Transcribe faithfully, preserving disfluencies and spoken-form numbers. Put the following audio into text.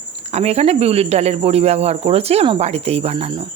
আমি এখানে বিউলির ডালের বড়ি ব্যবহার করেছি, আমার বাড়িতেই বানানো।